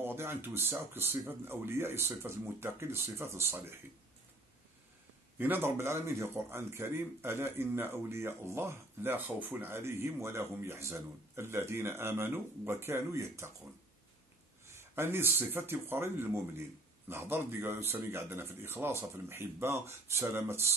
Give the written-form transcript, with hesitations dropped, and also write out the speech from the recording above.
مواضيع نتوسعوا كصفات الأولياء، صفات المتقين، الصفات الصالحين. لنضرب رب العالمين في القرآن الكريم: ألا إن أولياء الله لا خوف عليهم ولا هم يحزنون الذين آمنوا وكانوا يتقون. أني الصفات تبقى للمؤمنين. نهضر دي سني قعدنا في الإخلاص، في المحبة، في سلامة.